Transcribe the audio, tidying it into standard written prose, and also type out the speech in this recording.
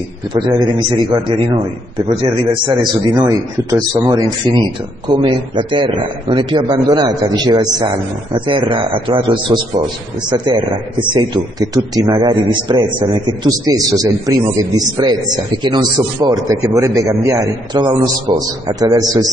Per poter avere misericordia di noi, per poter riversare su di noi tutto il suo amore infinito. Come la terra non è più abbandonata, diceva il Salmo, la terra ha trovato il suo sposo, questa terra che sei tu, che tutti magari disprezzano e che tu stesso sei il primo che disprezza e che non sopporta e che vorrebbe cambiare, trova uno sposo attraverso il